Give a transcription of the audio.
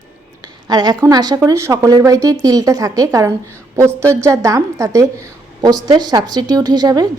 আর এখন আশা করি সকলের বাড়িতেই তিলটা থাকে, কারণ পোস্তর যা দাম তাতে পোস্তের সাবস্টিটিউট হিসাবে।